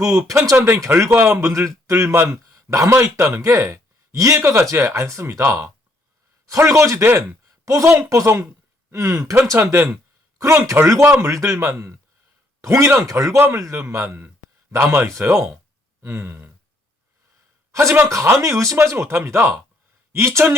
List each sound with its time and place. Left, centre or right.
0.0 s speech: right
0.5 s a man's voice: right
9.7 s a sound: right
10.7 s a man's voice: right
17.7 s a sound: right
17.9 s a man's voice: right